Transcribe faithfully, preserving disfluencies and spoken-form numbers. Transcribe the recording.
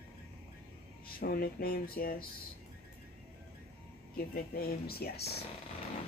Show nicknames, yes. Give nicknames, yes.